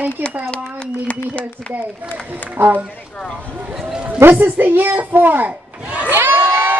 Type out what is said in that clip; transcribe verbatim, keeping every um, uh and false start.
Thank you for allowing me to be here today. Um, this is the year for it.